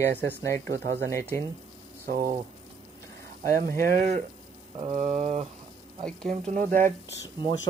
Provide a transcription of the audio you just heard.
AISSNET 2018. So I am here. I came to know that most